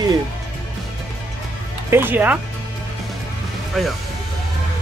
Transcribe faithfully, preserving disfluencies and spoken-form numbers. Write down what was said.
P G A. Aí, ó.